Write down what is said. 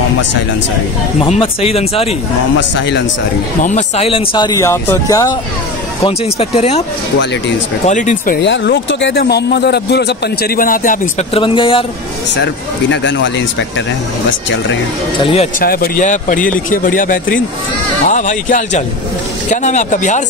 मोहम्मद साहिल अंसारी। मोहम्मद सईद अंसारी। मोहम्मद साहिल अंसारी। मोहम्मद साहिल अंसारी, आप क्या कौन से इंस्पेक्टर हैं आप? Quality inspector. Quality inspector. यार लोग तो कहते हैं मोहम्मद और अब्दुल और सब पंचरी बनाते हैं, आप इंस्पेक्टर बन गए यार। सर बिना गन वाले इंस्पेक्टर हैं, बस चल रहे हैं। चलिए अच्छा है, बढ़िया है, पढ़िए लिखिए, बढ़िया बेहतरीन। हाँ भाई क्या हाल चाल, क्या नाम है आपका? बिहार?